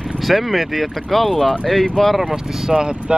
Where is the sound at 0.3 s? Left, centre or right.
Centre.